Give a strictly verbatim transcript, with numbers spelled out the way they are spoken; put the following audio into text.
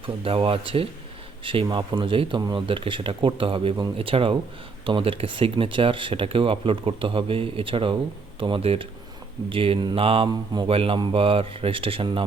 দেওয়া আছে সেই মাপ অনুযায়ী তোমাদেরকে সেটা করতে হবে। এবং এছাড়াও তোমাদেরকে সিগনেচার সেটাকেও আপলোড করতে হবে। এছাড়াও তোমাদের যে নাম, mobile number, registration number.